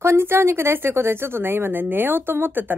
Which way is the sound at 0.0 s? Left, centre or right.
Right.